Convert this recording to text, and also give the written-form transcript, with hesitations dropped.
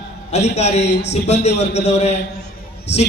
ಅಧಿಕಾರಿ ಸಿಬ್ಬಂದಿ ವರ್ಗದವರೇ.